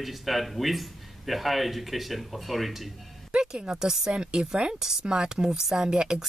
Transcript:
Registered with the Higher Education Authority. Speaking at the same event, Smart Move Zambia.